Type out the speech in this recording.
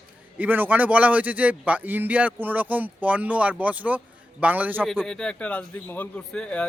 Even ওখানে বলা হয়েছে যে ইন্ডিয়ার কোনো রকম পণ্য আর বস্ত্র বাংলাদেশ সব এটা একটা রাজনৈতিক মহল করছে।